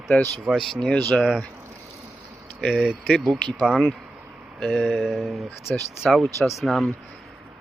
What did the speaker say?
Też właśnie, że Ty, Bóg i Pan, chcesz cały czas nam